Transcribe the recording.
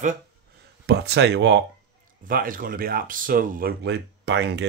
But I tell you what, that is going to be absolutely banging.